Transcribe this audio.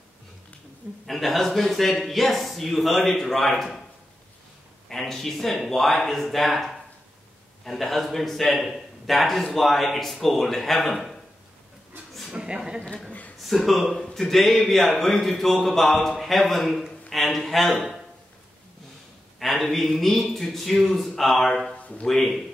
And the husband said, "Yes, you heard it right." And she said, "Why is that?" And the husband said, "That is why it's called heaven." So today we are going to talk about heaven and hell. And we need to choose our way.